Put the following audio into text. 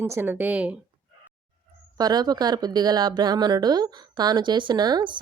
పరోపకార బుద్ధిగల ఆ బ్రాహ్మణుడు తాను చేసిన.